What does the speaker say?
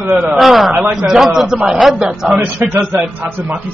I like that. Jumped into my head that time. Punisher does that Tatsumaki.